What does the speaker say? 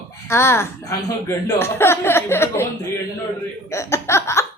ನಾನು ಗಂಡು, ಇಬ್ರಿಗೂ ಒಂದು ಹೆಣ್ಣು ನೋಡ್ರಿ.